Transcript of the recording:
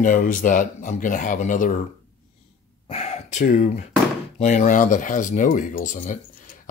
Knows that I'm going to have another tube laying around that has no eagles in it.